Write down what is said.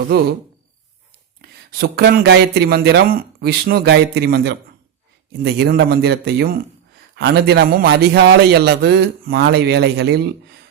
சுக்ரன் காயத்ரி மந்திரம், விஷ்ணு காயத்ரி மந்திரம், இந்த இரண்டு மந்திரத்தையும் அனுதினமும் அதிகாலை அல்லது மாலை வேளைகளில்